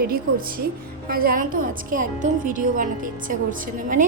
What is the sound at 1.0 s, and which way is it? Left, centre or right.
A woman's voice, right.